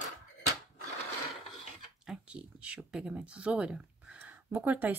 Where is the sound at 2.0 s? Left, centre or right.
Centre.